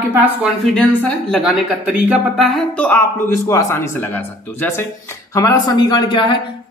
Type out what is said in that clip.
आपके पास कॉन्फिडेंस है, लगाने का तरीका पता है, तो आप लोग इसको आसानी से लगा सकते हो। जैसे हमारा समीकरण क्या है?